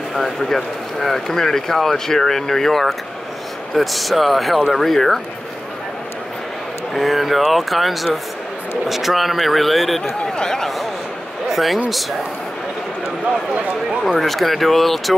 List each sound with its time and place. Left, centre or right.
0.1 s speech: centre
6.9 s speech: centre
10.2 s speech: centre
11.5 s speech: centre
14.1 s speech: centre